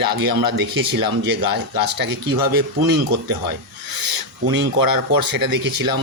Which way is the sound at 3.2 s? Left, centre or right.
Right.